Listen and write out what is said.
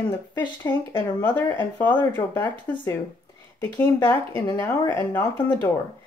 In the fish tank, and her mother and father drove back to the zoo. They came back in an hour and knocked on the door.